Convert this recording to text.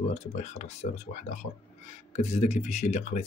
Word وبغا يخرج الساروت واحد آخر، كتهز داك ال fichier اللي قريتي.